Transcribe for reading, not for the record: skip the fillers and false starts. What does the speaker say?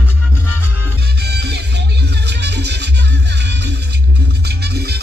Te voy a dar una cachetada.